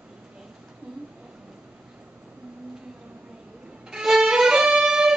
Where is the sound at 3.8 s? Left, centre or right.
Centre.